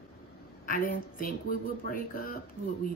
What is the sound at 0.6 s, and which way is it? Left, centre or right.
Speech, left.